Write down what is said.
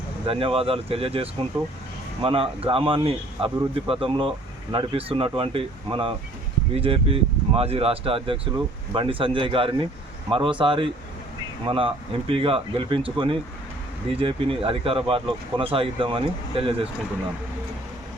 ధన్యవాదాలు తెలియజేసుకుంటూ, మన గ్రామాన్ని అభివృద్ధి పథంలో నడిపిస్తున్నటువంటి మన బీజేపీ మాజీ రాష్ట్ర అధ్యక్షులు బండి సంజయ్ గారిని మరోసారి మన ఎంపీగా గెలిపించుకొని బీజేపీని అధికార బాటలో కొనసాగిద్దామని తెలియజేసుకుంటున్నాను.